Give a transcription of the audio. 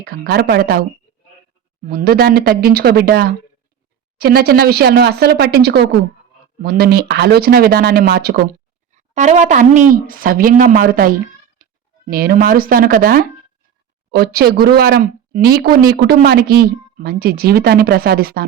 కంగారు పడతావు. ముందు దాన్ని తగ్గించుకో బిడ్డా. చిన్న చిన్న విషయాలను అస్సలు పట్టించుకోకు. ముందు నీ ఆలోచన విధానాన్ని మార్చుకో. తర్వాత అన్నీ సవ్యంగా మారుతాయి. నేను మారుస్తాను కదా. వచ్చే గురువారం నీకు నీ కుటుంబానికి మంచి జీవితాన్ని ప్రసాదిస్తాను.